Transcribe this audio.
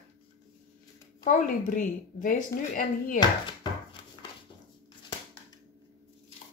Kolibrie, wees nu en hier.